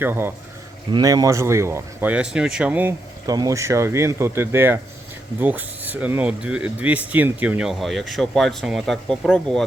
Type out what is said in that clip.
Неможливо. Поясню чому. Тому що він тут іде ну, дві стінки в нього. Якщо пальцем отак попробувати,